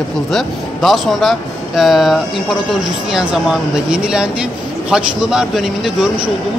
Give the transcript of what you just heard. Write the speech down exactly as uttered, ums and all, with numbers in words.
Yapıldı. Daha sonra e, İmparator Justinian zamanında yenilendi. Haçlılar döneminde görmüş olduğumuz